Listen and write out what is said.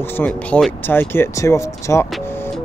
Something Pike take it, 2 off the top.